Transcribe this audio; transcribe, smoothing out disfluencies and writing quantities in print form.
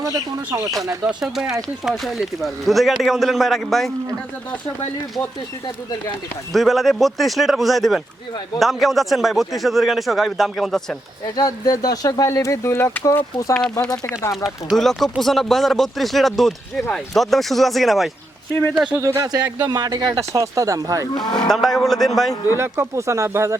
মধ্যে কোনো সমস্যা নাই, দর্শক ভাই আসি সরাসরি নিতে পারবে। দুধের গ্যারান্টি কেমন দিলেন ভাই রাকিব ভাই? এটা হচ্ছে দর্শক ভাই নিবে 32 লিটার দুধের গ্যারান্টি থাকবে। দুই বেলা দিয়ে 32 লিটার বুঝাই দিবেন। জি ভাই। দাম কেমন যাচ্ছেন ভাই? 32 লিটার দুধের গ্যারান্টি সহ গাড়ির দাম কেমন যাচ্ছেন? এটা দর্শক ভাই নিবে 2,95,000 টাকা দাম রাখবো। 2,95,000, 32 লিটার দুধ। জি ভাই। দরদামের সুযোগ আছে কিনা ভাই? সীমিত সুযোগ আছে, একদম মাটি কাটা সস্তা দাম ভাই। দামটা আগে বলে দিন ভাই। 2,95,000।